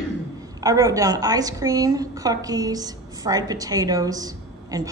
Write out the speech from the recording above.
I wrote down ice cream, cookies, fried potatoes, and